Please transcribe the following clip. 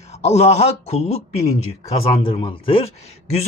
Allah'a kulluk bilinci kazandırmalıdır.